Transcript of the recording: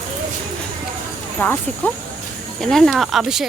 ராசிக்கும் என்னென்ன அபிஷேகம்.